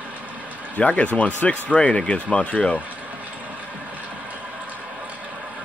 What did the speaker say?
Jackets won 6 straight against Montreal.